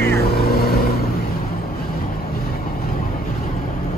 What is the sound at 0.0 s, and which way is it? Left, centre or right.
Vehicle, left.